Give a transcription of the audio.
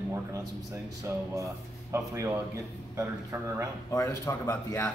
Working on some things, so hopefully I'll get better to turn it around. All right, let's talk about the